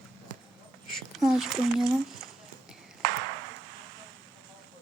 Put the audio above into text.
Şunu azıcık oynayalım.